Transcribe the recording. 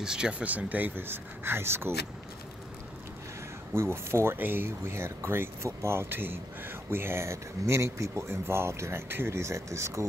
Is Jefferson Davis High School. We were 4A. We had a great football team. We had many people involved in activities at this school.